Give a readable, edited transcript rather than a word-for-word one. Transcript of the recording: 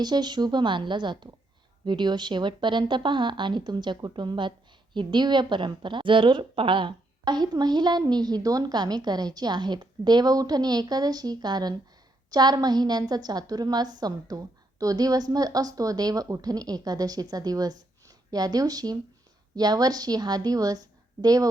अतिशय शुभ मानला जातो. व्हिडिओ शेवटपर्यंत पहा आणि तुमच्या कुटुंबात ही दिव्य परंपरा जरूर पाळा. विवाहित महिलांनी ही दोन कामे करायची आहेत. देवउठणी एकादशी, कारण 4 महिन्यांचा चातुर्मास संपतो, तो दिवस असतो देवउठणी एकादशीचा दिवस. या दिवशी, यावर्षी हा दिवस देव.